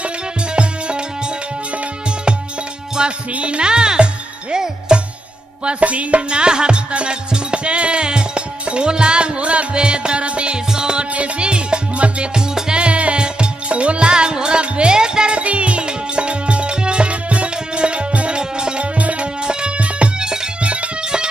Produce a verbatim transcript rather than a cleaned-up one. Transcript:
पसीना ए पसीना हतन छूटे, ओला मोरा बेदर्दी सोटे सी मत कूटे, ओला मोरा बेदर्दी।